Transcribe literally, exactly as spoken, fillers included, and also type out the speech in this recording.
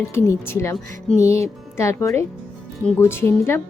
আর কি নিচ্ছিলাম, নিয়ে তারপরে গুছিয়ে নিলাম।